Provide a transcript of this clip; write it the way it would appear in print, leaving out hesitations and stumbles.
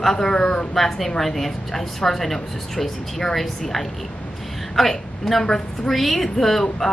Other last name or anything. As far as I know, it was just Tracie, Tracie. Okay, number 3, the